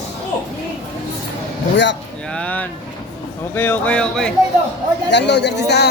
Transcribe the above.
Buyak. Yan. Okay. Yan lo, artista.